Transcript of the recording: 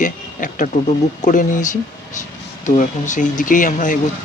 একটা টোটো বুক করে নিয়েছি, তো এখন সেই দিকেই আমরা এগোচ্ছি।